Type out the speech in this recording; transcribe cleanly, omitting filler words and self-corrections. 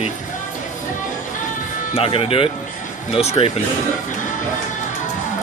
Not gonna do it? No scraping.